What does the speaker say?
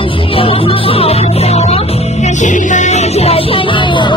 是有很多的好朋友，感谢你们一起来参与。